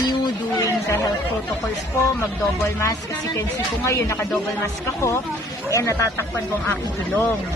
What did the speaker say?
Doing the health protocols po, mag-double mask. As you can see po ngayon, naka-double mask ako and natatakpan po ang aking ilong.